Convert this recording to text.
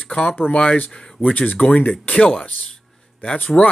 Compromise, which is going to kill us. That's right.